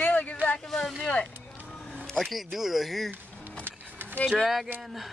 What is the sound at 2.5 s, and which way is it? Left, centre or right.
Speech, centre.